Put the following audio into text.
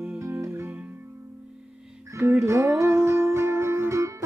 Good Lord.